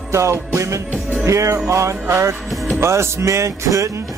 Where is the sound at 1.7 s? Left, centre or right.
Right.